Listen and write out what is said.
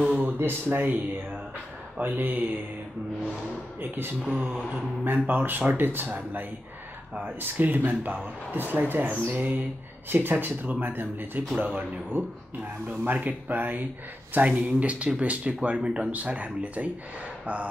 देशलाई अहिले एक किसिमको जुन man power shortage छ हामीलाई, skilled man power, त्यसलाई चाहिँ हामीले शिक्षा क्षेत्रको माध्यमले चाहिँ पुरा गर्ने हो। हाम्रो मार्केटमा चाहिने industry based requirement अनुसार हामीले चाहिँ।